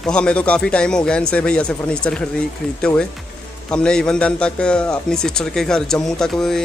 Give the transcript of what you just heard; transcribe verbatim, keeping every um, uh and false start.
तो हमें तो काफ़ी टाइम हो गया इनसे भैया से फर्नीचर खरीद खरीदते हुए। हमने इवन then तक अपनी सिस्टर के घर जम्मू तक।